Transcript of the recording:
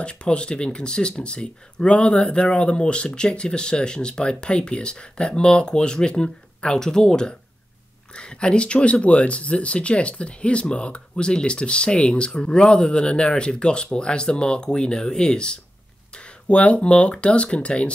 Positive inconsistency. Rather, there are the more subjective assertions by Papias that Mark was written out of order, and his choice of words that suggest that his Mark was a list of sayings rather than a narrative gospel as the Mark we know is. Well, Mark does contain